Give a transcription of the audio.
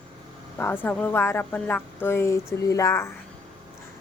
पावसामुळे वारा पण लागतोय चुलीला.